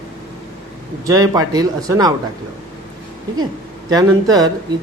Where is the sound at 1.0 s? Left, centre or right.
Centre.